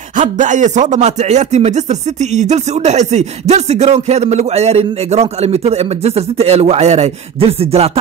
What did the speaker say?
Hadda ayay soo dhammaatay ciyaartii Manchester City iyo Chelsea u dhexaysay. Chelsea garoonkeeda ma lagu ciyaaraynin ee garoonka alimitada ee Manchester City ee lagu ciyaarayay. Chelsea jalaata.